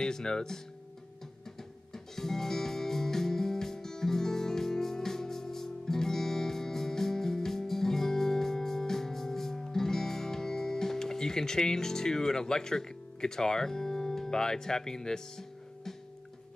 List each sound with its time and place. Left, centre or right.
0.0 s speech: centre
2.1 s music: centre